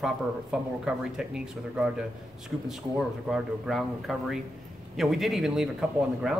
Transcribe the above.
Proper fumble recovery techniques with regard to scoop and score, with regard to a ground recovery. You know, we did even leave a couple on the ground.